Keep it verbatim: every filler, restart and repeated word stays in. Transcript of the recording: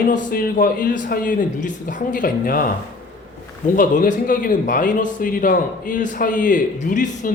마이너스 일과 일 사이에는 유리수가 한 개가 있냐? 뭔가 너네 생각에는 마이너스 일이랑 일 사이에 유리수.